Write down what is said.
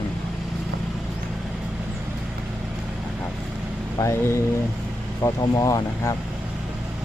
นะครับ ไปกทมนะครับ